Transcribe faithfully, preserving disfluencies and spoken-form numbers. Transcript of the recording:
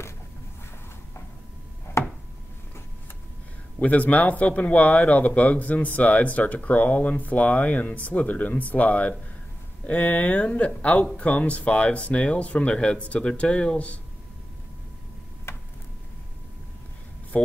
With his mouth open wide, all the bugs inside start to crawl and fly and slither and slide. And out comes five snails from their heads to their tails.